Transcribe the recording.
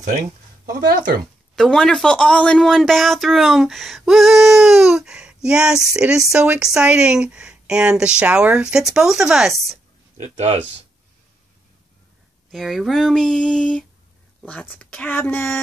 Thing of a bathroom. The wonderful all-in-one bathroom. Woohoo! Yes, it is so exciting. And the shower fits both of us. It does. Very roomy. Lots of cabinets.